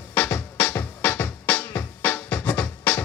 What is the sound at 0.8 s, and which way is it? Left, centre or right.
Music, left.